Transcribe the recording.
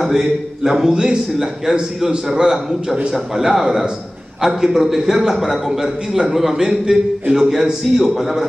De la mudez en las que han sido encerradas muchas de esas palabras. Hay que protegerlas para convertirlas nuevamente en lo que han sido palabras.